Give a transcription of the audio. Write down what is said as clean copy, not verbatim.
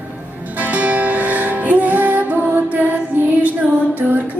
Небо так ніжно торкнеться.